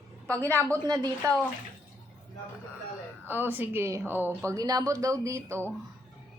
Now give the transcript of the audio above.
Pag inabot na dito. Oh, sige. Oh, pag inabot daw dito.